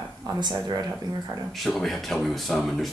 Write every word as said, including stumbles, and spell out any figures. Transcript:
On the side of the road helping Ricardo. She'll probably have to help me with some, and there's.